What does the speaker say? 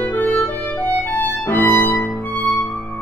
(no speech)